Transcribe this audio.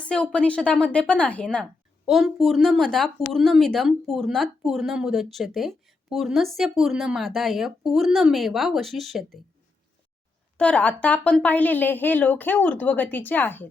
उपनिषदामध्ये पण आहे ना, ओम पूर्णमदा पूर्णमिदम पूर्णात पूर्णमुदच्यते पूर्णस्य पूर्णमादाय पूर्णमेवावशिष्यते. तर आता आपण पाहिलेले हे लोक हे ऊर्ध्वगतीचे आहेत.